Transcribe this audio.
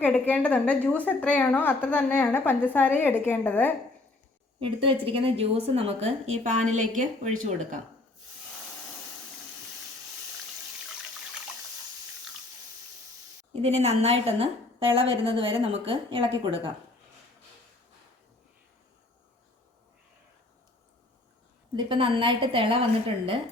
എടുക്കേണ്ടതുണ്ട്. ജ്യൂസ് എത്രയാണോ അത്ര തന്നെയാണ് പഞ്ചസാരയും എടുക്കേണ്ടത്. എടുത്തു വെച്ചിരിക്കുന്ന ജ്യൂസ് നമുക്ക് ഈ പാനിലേക്ക് ഒഴിച്ചു കൊടുക്കാം. ഇതിനെ നന്നായിട്ടൊന്ന് തിള വരുന്നത് വരെ നമുക്ക് ഇളക്കി കൊടുക്കാം. ഇതിപ്പോൾ നന്നായിട്ട് തിള വന്നിട്ടുണ്ട്.